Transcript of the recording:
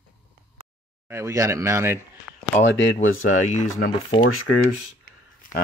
All right, we got it mounted. All I did was use number 4 screws.